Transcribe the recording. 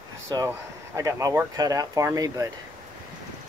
So I got my work cut out for me, but